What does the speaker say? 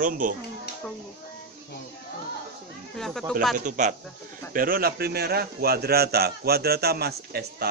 Rombo. Rombo. Belah ketupat. Belah ketupat. Pero la primera cuadrata, cuadrata más.